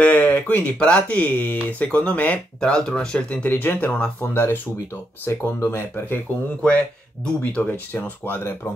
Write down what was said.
Quindi Prati, secondo me, tra l'altro una scelta intelligente non affondare subito, secondo me, perché comunque dubito che ci siano squadre pronte.